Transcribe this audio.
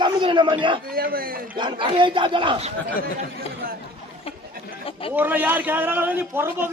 கம்முக்கிறேன் மாமியா. என் தலையை அதெல்லாம். ஊர்ல யார் கேக்குறாங்களோ நீ புறம்போக்கு.